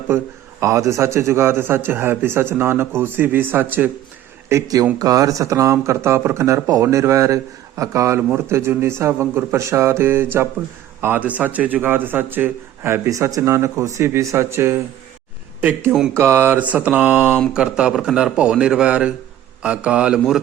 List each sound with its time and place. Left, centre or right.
0.1 s a man's voice: right
0.6 s a man's voice: right
4.5 s speech: right
4.9 s speech: right
11.0 s a man's voice: right
13.1 s speech: right
16.1 s a man's voice: right
16.6 s mantra: right
17.5 s a man's voice: centre